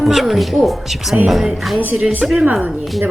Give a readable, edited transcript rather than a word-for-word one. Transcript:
10만 원이고 13만 원. 다인실은 11만 원이에요. 근데.